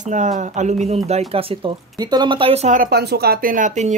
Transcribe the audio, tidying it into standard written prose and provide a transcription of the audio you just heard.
Na aluminum die-cast ito. Dito naman tayo sa harapan, sukatin natin.